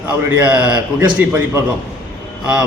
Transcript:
அவருடைய குகஸ்ரீ பதிப்பகம்.